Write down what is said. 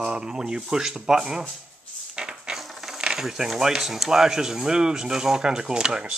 When you push the button, everything lights and flashes and moves and does all kinds of cool things.